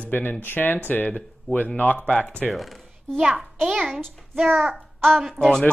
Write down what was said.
Been enchanted with knockback 2. Yeah, and there are... Oh, and there's